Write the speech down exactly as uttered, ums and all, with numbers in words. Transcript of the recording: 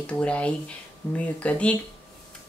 Óráig működik.